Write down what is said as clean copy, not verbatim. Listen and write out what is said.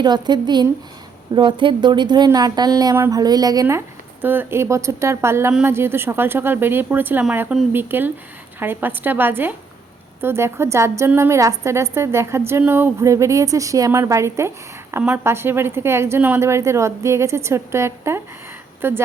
রথের দিন রথের দড়ি ধরে না টানলে আমার ভালোই লাগে না। তো এই বছরটা আর পারলাম না, যেহেতু সকাল সকাল বেরিয়ে পড়েছিলাম, আর এখন বিকেল 5:30 বাজে। তো দেখো, যার জন্য আমি রাস্তায় রাস্তায় দেখার জন্য ঘুরে বেরিয়েছি, সে আমার বাড়িতে, আমার পাশের বাড়ি থেকে একজন আমাদের বাড়িতে রথ দিয়ে গেছে ছোট্ট একটা। তো।